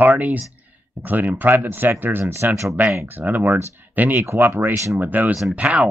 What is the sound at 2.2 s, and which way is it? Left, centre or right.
Speech, right.